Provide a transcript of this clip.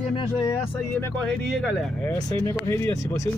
Essa aí é minha correria, galera. Essa aí é minha correria. Se vocês